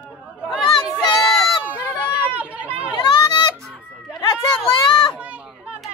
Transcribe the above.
Come on, Sam! Get it on! Get on it! That's it, Leah!